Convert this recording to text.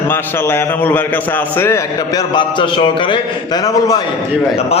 মাশাআল্লাহ, এনামুল ভাইয়ের কাছে আছে একটা পেয়ার বাচ্চা সহকারে। তাই এনামুল ভাই? জি ভাই।